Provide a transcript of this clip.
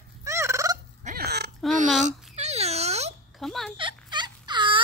Come on, Mo. Hello. Come on.